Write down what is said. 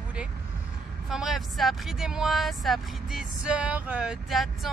Voulez. Enfin bref, ça a pris des mois, ça a pris des heures d'attente.